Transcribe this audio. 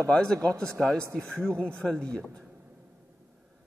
Weise Gottes Geist die Führung verliert.